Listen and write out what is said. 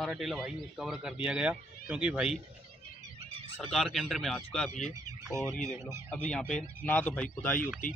सारा टीला भाई कवर कर दिया गया, क्योंकि भाई सरकार के अंडर में आ चुका है अभी ये। और ये देख लो, अभी यहाँ पे ना तो भाई खुदाई होती।